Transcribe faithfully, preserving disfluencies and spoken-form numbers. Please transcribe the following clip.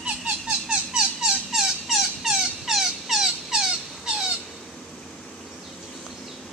(no speech)